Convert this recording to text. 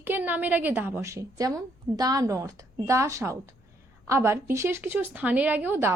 দিকের নামের আগে দা বসে, যেমন the north, the south. আবার বিশেষ কিছু স্থানের আগেও দা।